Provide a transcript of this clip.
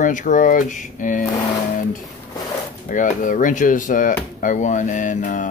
Wrench Garage, and I got the wrenches that I won in